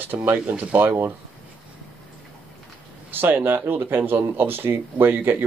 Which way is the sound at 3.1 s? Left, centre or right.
Right.